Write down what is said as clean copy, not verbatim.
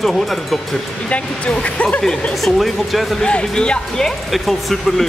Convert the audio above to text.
We gewoon naar de dokter. Ik denk het ook. Oké, Solé, vond jij het een leuke video? Ja, jij? Ik vond het superleuk.